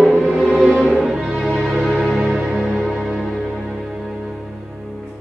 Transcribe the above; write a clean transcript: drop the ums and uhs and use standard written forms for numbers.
(no speech)